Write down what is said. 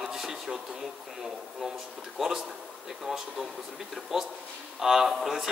Надішліть його тому, кому воно може бути корисне, як на вашу думку, зробіть репост, а пронесіть.